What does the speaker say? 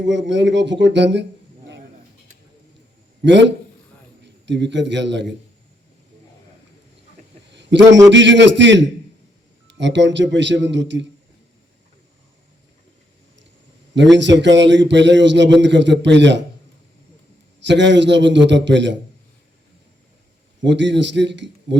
मिळेल का हो फुकट धान्य? मिळेल? ते विकत घ्यायला लागेल. उद्या मोदीजी नसतील, अकाउंटचे पैसे बंद होतील. नवीन सरकार आलं की पहिल्या योजना बंद करतात, पहिल्या सगळ्या योजना बंद होतात पहिल्या. मोदी नसतील की.